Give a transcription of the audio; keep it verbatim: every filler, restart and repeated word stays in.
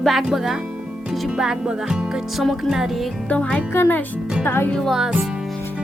Bag बघा, तिची bag बघा, कशी चमकणारी एकदम आहे का नाही, स्टाईल वास.